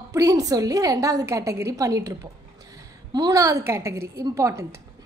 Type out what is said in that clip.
அப்படின்னு சொல்லி ரெண்டாவது கேட்டகரி பண்ணிகிட்ருப்போம். மூணாவது கேட்டகரி இம்பார்ட்டண்ட்.